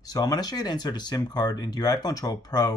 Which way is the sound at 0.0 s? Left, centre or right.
Centre.